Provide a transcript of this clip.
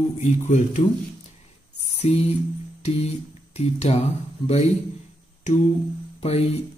Equal to C T theta by 2 pi.